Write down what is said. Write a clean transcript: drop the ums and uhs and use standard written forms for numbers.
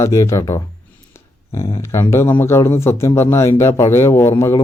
ആദ്യമായിട്ടാട്ടോ കണ്ട്. നമുക്ക് അവിടുന്ന് സത്യം പറഞ്ഞാൽ അതിന്റെ ആ പഴയ ഓർമ്മകൾ.